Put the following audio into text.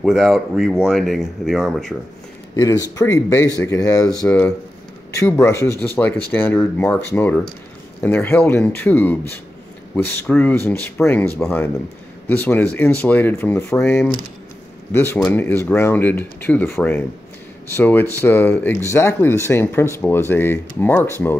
Without rewinding the armature. It is pretty basic. It has two brushes, just like a standard Marx motor, and they're held in tubes with screws and springs behind them. This one is insulated from the frame. This one is grounded to the frame. So it's exactly the same principle as a Marx motor.